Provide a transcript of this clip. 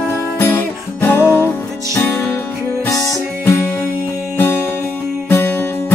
I hope that you could see.